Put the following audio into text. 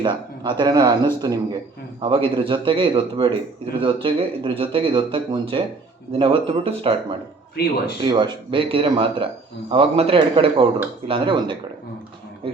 ಆ ಥರ ಏನಾರು ಅನ್ನಿಸ್ತು ನಿಮಗೆ, ಅವಾಗ ಇದ್ರ ಜೊತೆಗೆ ಇದು ಒತ್ತಬೇಡಿ. ಇದ್ರ ಜೊತೆಗೆ ಇದು ಒತ್ತಕ್ಕೆ ಮುಂಚೆ ಇದನ್ನ ಒತ್ತಿಬಿಟ್ಟು ಸ್ಟಾರ್ಟ್ ಮಾಡಿ. Pre wash. Pre wash ಬೇಕಿದ್ರೆ ಮಾತ್ರ. ಅವಾಗ ಮಾತ್ರ ಎರಡು ಕಡೆ ಪೌಡ್ರು, ಇಲ್ಲಾಂದರೆ ಒಂದೇ ಕಡೆ. ಈಗ.